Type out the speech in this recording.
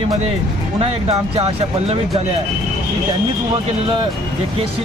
मध्ये पुन्हा एकदा आमच्या आशा पल्लवित झाल्या की त्यांनीच उभं केलेलं हे केशी.